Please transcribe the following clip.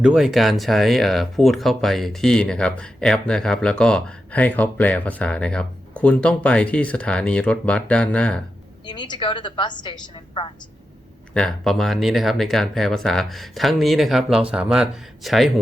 ด้วยการใช้พูดเข้าไปที่นะครับแอปนะครับ แล้วก็ให้เขาแปลภาษานะครับ คุณต้องไปที่สถานีรถบัสด้านหน้า You need to go to the bus station in front. นะประมาณนี้นะครับในการแปลภาษาทั้งนี้นะครับเราสามารถใช้หู